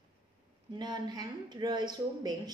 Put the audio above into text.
Nên hắn rơi xuống biển.